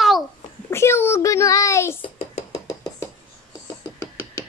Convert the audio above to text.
Nice.